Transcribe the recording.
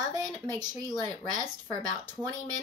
Oven, make sure you let it rest for about 20 minutes.